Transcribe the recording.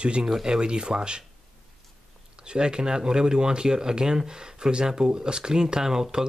Using your LED flash. So I can add whatever you want here. Again, for example, a screen timeout toggle.